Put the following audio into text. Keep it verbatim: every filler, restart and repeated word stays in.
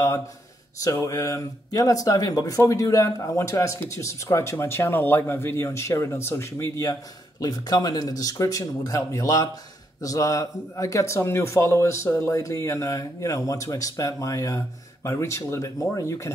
So um, yeah, let's dive in. But before we do that, I want to ask you to subscribe to my channel, like my video, and share it on social media. Leave a comment in the description, it would help me a lot. There's, uh, I got some new followers uh, lately, and I you know want to expand my uh, my reach a little bit more. And you can